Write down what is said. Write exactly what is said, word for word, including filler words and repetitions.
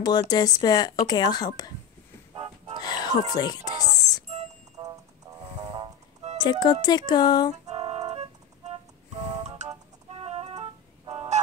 At this, but okay, I'll help. Hopefully I get this. Tickle, tickle.